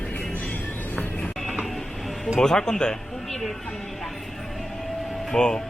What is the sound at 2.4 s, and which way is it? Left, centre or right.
Speech, centre.